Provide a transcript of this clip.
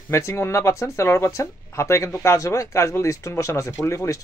Matching ওড়না পাচ্ছেন, সালোয়ার পাচ্ছেন, হাতায় কিন্তু কাজ হবে, কাজ বলতে স্টোন বসানো আছে, ফুললি ফুল।